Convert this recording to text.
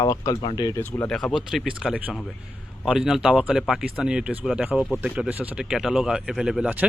তাওয়াক্কাল ব্র্যান্ডের এই ড্রেসগুলো দেখাবো, 3 পিস কালেকশন হবে। অরিজিনাল তাওয়াক্কালে পাকিস্তানি এই ড্রেসগুলো দেখাবো। প্রত্যেকটা ড্রেসের সাথে ক্যাটালগ অ্যাভেলেবেল আছে।